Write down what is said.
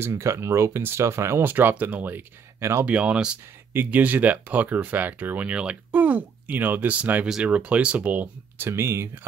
Cutting rope and stuff, and I almost dropped it in the lake. And I'll be honest, it gives you that pucker factor when you're like, ooh, you know, this knife is irreplaceable to me.